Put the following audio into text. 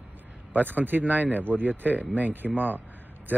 Բայց խնդիրն այն է, որ եթե մենք հիմա